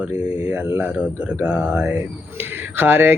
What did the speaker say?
রে আল্লাহর দরগায়। খারে।